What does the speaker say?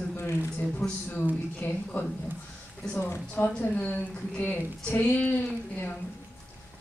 이제 볼 수 있게 했거든요. 그래서 저한테는 그게 제일 그냥.